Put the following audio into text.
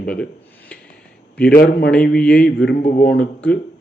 என்பது. பிறர் மனைவியை விரும்புவோனுக்கு.